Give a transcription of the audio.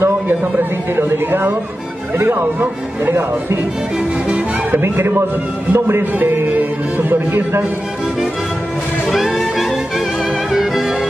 Ya están presentes los delegados. Delegados, ¿no? Delegados, sí. También queremos nombres de sus orquestas.